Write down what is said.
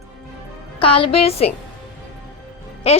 কালবীর Singh. এ।